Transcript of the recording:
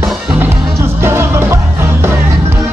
Just go to the back.